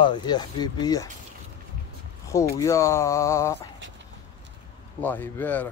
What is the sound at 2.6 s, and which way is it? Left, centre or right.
Speech, centre.